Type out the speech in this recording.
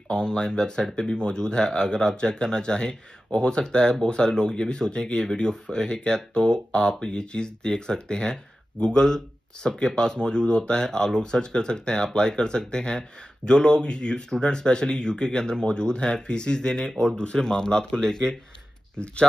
Online website पे भी मौजूद है, अगर आप चेक करना चाहें। और हो सकता है बहुत सारे लोग ये भी सोचें कि ये वीडियो फेक है, तो आप ये चीज़ देख सकते हैं। गूगल सबके पास मौजूद होता है, आप लोग सर्च कर सकते हैं, अप्लाई कर सकते हैं। जो लोग student specially UK के अंदर मौजूद हैं, फीसिस देने और दूसरे मामलात को लेके।